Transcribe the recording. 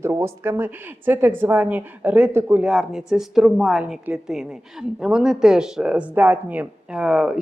Відростками. Це так звані ретикулярні, це стромальні клітини. Вони теж здатні.